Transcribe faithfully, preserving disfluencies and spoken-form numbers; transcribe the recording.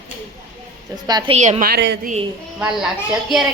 તો સ્પા થઈ ગયા, મારે હજી વાર લાગશે અગિયાર.